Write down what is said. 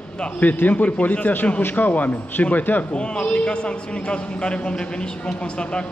Da. Pe timpuri poliția și împușca oameni și bătea cu... Vom aplica sancțiuni în cazul în care vom reveni și vom constata.